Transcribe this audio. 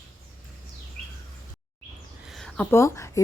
അപ്പോൾ